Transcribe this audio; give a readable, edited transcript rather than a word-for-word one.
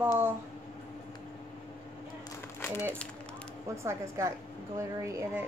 Ball, and it looks like it's got glittery in it.